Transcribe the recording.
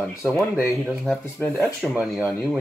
So one day he doesn't have to spend extra money on you.